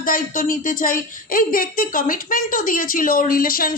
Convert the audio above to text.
দায়িত্ব নিতে চাই। এই ব্যক্তি কমিটমেন্টও দিয়েছিল, রিলেশন।